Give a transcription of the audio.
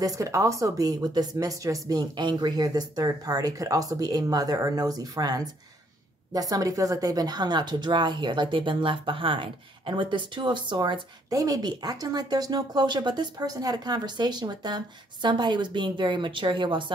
This could also be, with this mistress being angry here, this third party could also be a mother or nosy friends, that somebody feels like they've been hung out to dry here, like they've been left behind. And with this Two of Swords, they may be acting like there's no closure, but this person had a conversation with them. Somebody was being very mature here while